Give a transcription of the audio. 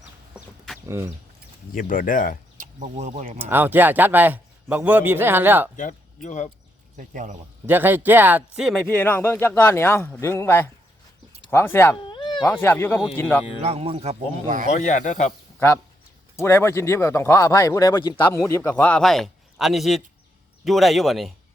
หยิบโลดเด้อ บักเวอร์บ่ได้มา เอาแจ้จัดไป บักเวอร์บีบใส่หันแล้ว จัดอยู่ครับ ใส่แก้วแล้วบ่ เดี๋ยวให้แจ้ซี่ให้พี่น้องเบิ่งจักตอนนี่เอาดึงไป ของแซ่บของแซ่บอยู่กับผู้กินดอก ลองมึงครับผม ผมขออนุญาตนะครับ ครับ ผู้ใดบ่กินดิบก็ต้องขออภัยผู้ใดบ่กินตับหมูดิบก็ขออภัยอันนี้สิอยู่ได้อยู่บ่นี่